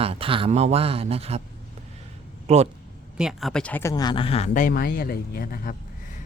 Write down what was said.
ถามมาว่านะครับ กรดเนี่ยเอาไปใช้กับงานอาหารได้ไหมอะไรอย่างเงี้ยนะครับ